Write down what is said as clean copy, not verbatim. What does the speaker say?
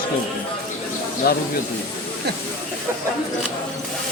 Scopo. La rubio tu.